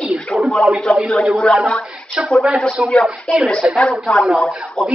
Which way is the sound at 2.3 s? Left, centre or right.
Centre.